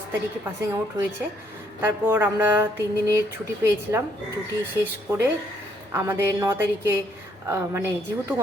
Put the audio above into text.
তারিখে passing out হয়েছে। তারপর আমরা 3 দিনের ছুটি পেয়েছিলাম। ছুটি শেষ করে আমাদের 9 তারিখে, মানে যেহেতু।